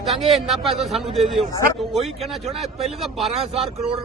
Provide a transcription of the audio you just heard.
داں گے، اینا پیسہ سانوں دے دیو۔ تاں اوہی کہنا چاہنا، پہلے تاں 12,000 کروڑ۔